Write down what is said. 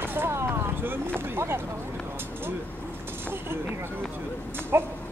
Hop.